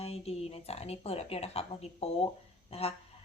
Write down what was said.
ดีนะจ๊ะ อันนี้เปิดแบบเดียวนะคะบางทีโป๊ะนะคะ